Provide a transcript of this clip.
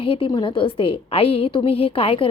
ती म्हणत असते, आई तुम्ही हे काय करत?